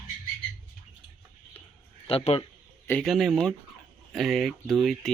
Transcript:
তারপর এখানে মোট 1, 2, 3।